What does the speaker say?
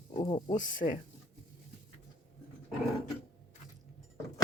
Усе.